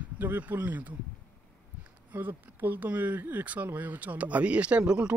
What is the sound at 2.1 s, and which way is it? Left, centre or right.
Speech, right.